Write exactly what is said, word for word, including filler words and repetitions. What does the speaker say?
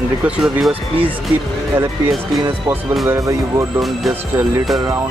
Request to the viewers, please keep Alleppey as clean as possible wherever you go. Don't just uh, litter around.